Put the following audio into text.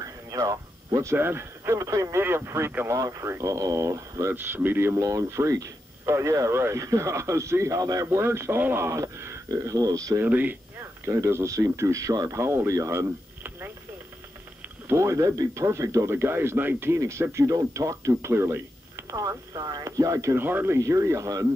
You know. What's that? It's in between medium freak and long freak. Uh-oh, that's medium long freak. Oh, yeah, right. See how that works? Hold on. Hello, Sandy. Yeah. Guy doesn't seem too sharp. How old are you, hon? 19. Boy, that'd be perfect, though. The guy's 19, except you don't talk too clearly. Oh, I'm sorry. Yeah, I can hardly hear you, hon.